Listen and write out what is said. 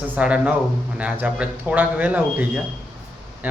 9:30 અને આજે આપણે થોડાક વહેલા ઉઠી ગયા.